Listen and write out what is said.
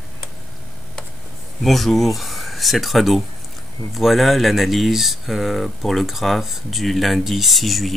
Bonjour, c'est Trado. Voilà l'analyse pour le graphe du lundi 6 juillet.